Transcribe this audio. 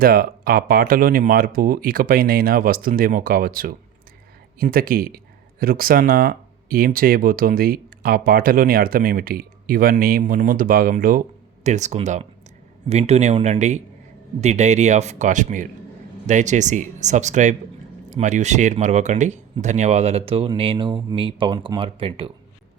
ఆ పాటలోని మార్పు ఇకపైనైనా వస్తుందేమో కావచ్చు. ఇంతకీ రుక్సానా ఏం చేయబోతోంది? ఆ పాటలోని అర్థమేమిటి? ఇవన్నీ మున్ముందు భాగంలో తెలుసుకుందాం. వింటూనే ఉండండి the diary of Kashmir. దయచేసి సబ్స్క్రైబ్ మరియు షేర్ మరవకండి. ధన్యవాదాలతో నేను మీ పవన్ కుమార్ పెంటు.